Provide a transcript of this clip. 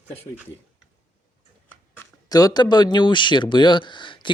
Те, що й ти. Це у тебе одні ущерби. Я.